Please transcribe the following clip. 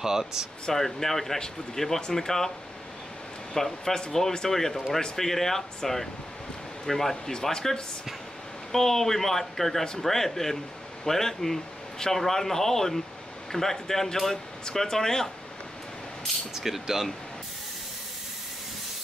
Parts. So now we can actually put the gearbox in the car. But first of all, we still got to get the auto spigot out, so we might use vice grips, or we might go grab some bread and wet it and shove it right in the hole and compact it down until it squirts on out. Let's get it done.